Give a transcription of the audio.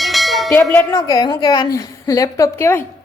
Tablet નો કહેવાય, શું કહેવાય? લેપટોપ કહેવાય.